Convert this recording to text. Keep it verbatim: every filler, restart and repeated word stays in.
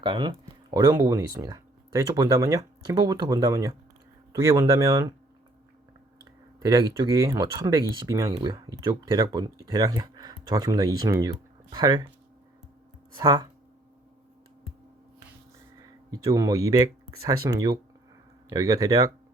약간 어려운 부분이 있습니다. 자, 이쪽 본다면요. 김포부터 본다면요. 두 개 본다면 대략 이쪽이 뭐 천백이십이 명이고요. 이쪽 대략 본 대략 정확히 본다면 이십육, 팔, 사, 이쪽은 뭐 이백사십육, 여기가 대략.